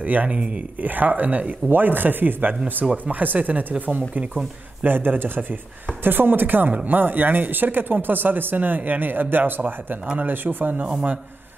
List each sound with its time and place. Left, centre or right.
0.0 s speech: right
0.3 s speech: right
0.7 s speech: right
10.8 s a man's voice: centre